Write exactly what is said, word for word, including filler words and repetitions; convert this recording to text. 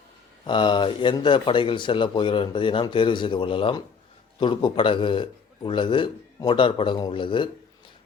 எந்த படகில் செல்ல போகிறோம் என்பதை நாம் தேர்வு செய்து கொள்ளலாம். துடுப்பு படகு உள்ளது, மோட்டார் படகும் உள்ளது.